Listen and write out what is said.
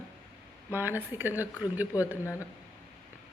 మానసికంగా కృంగిపోతున్నాను.